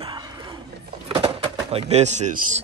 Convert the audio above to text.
Like, this is